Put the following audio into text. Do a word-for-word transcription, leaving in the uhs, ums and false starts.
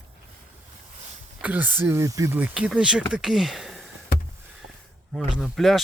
Красивий підлокітничок такий. Можна пляж.